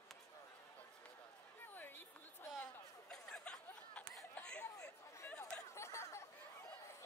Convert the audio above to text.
那我有衣服是穿颠倒的。